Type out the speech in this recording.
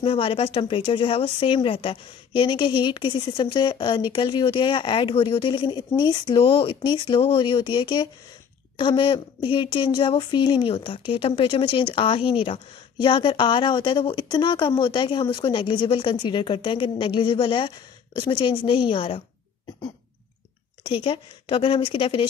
में हमारे पास टेम्परेचर जो है वो सेम रहता है, यानी कि हीट किसी सिस्टम से निकल रही होती है या ऐड हो रही होती है, लेकिन इतनी स्लो हो रही होती है कि हमें हीट चेंज जो है वो फील ही नहीं होता कि टेम्परेचर में चेंज आ ही नहीं रहा, या अगर आ रहा होता है तो वो इतना कम होता है कि हम उसको नेग्लिजिबल कंसीडर करते हैं कि नेग्लिजिबल है, उसमें चेंज नहीं आ रहा। ठीक है, तो अगर हम इसकी डेफिनेशन।